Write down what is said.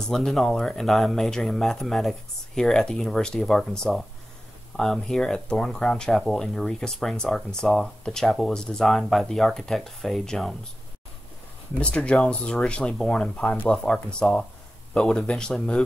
Is Lyndon Auler, and I am majoring in mathematics here at the University of Arkansas. I am here at Thorncrown Chapel in Eureka Springs, Arkansas. The chapel was designed by the architect Fay Jones. Mr. Jones was originally born in Pine Bluff, Arkansas, but would eventually move